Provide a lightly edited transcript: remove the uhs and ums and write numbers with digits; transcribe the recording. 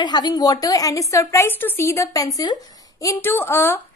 Having water and is surprised to see the pencil into a